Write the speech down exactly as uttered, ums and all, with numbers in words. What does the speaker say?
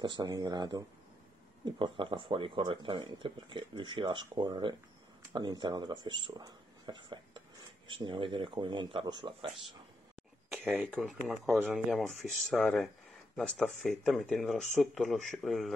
Sarà in grado di portarla fuori correttamente perché riuscirà a scorrere all'interno della fessura. Perfetto. Adesso andiamo a vedere come montarlo sulla pressa. Ok, come prima cosa andiamo a fissare la staffetta mettendola sotto lo,